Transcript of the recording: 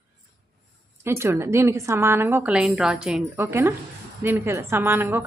ఇది చూడండి, దీనికి సమానంగా ఒక లైన్ డ్రా చేయండి. ఓకేనా? దీనికి సమానంగా ఒక